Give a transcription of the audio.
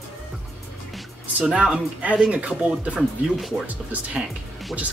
So now I'm adding a couple different viewports of this tank, which is